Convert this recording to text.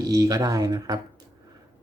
ก็ได้นะครับ